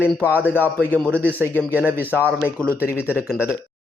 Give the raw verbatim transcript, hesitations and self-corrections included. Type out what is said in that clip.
பாதுகாப்பையும் உறுதி செய்யும் என விசாரணை குழு தெரிவித்திருக்கின்றது.